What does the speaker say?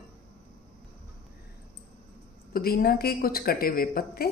पुदीना के कुछ कटे हुए पत्ते।